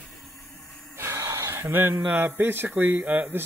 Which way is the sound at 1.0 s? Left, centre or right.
Right.